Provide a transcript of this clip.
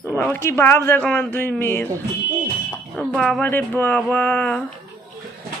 বাবা কি ভাব দেখো আমার দুই মেয়ের। বাবা রে বাবা।